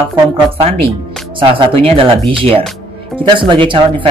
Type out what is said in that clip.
Platform crowdfunding, salah satunya adalah Bizhare. Kita sebagai calon